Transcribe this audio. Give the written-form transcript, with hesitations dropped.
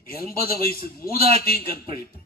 80 வயசு மூதாட்டியும் கற்பழிப்பு.